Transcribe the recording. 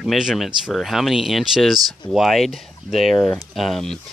Measurements for how many inches wide their